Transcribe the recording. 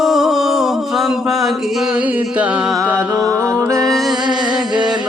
প্রাণ পাখি তার উড়ে গেল।